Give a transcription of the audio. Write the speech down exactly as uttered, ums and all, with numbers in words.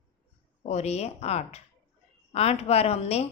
और ये आठ, आठ बार हमने।